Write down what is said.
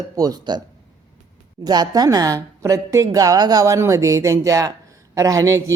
पोचतात. जाताना प्रत्येक गावागावांमध्ये त्यांच्या राहण्याची.